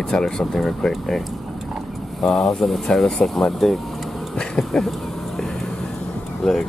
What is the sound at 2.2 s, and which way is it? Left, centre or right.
Speech, centre.